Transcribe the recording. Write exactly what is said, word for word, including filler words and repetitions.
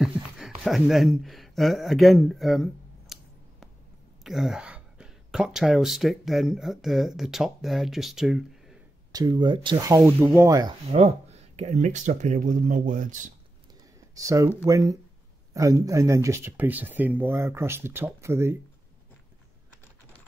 And then uh, again, um, uh, cocktail stick then at the, the top there, just to to uh, to hold the wire. Oh, getting mixed up here with my words. So when and, and then just a piece of thin wire across the top for the